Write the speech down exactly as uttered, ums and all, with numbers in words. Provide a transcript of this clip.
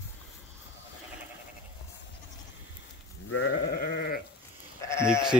Miksi?